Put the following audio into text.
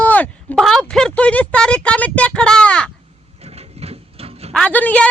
भाव फिरतोय निसता रिकामी टेकडा. अजून.